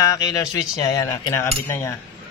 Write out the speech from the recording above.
Killer switch niya, yan, kinakabit na niya.